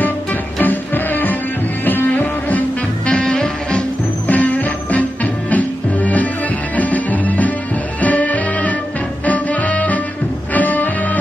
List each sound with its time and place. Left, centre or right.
0.0 s music: left
3.1 s music: centre
4.3 s music: left